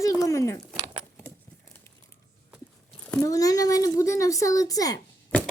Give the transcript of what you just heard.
Мене. Ну, вона на мене буде на все лице.